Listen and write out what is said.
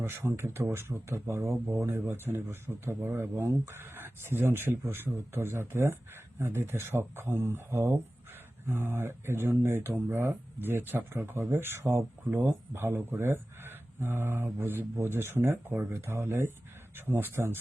সংক্ষিপ্ত প্রশ্ন উত্তর পারো, বহু নির্বাচনী প্রশ্ন উত্তর পারো এবং সৃজনশীল প্রশ্নের উত্তর যাতে দিতে সক্ষম হও। এজন্যই তোমরা যে চ্যাপ্টার করবে সবগুলো ভালো করে বুঝে শুনে করবে, তাহলেই সমস্ত।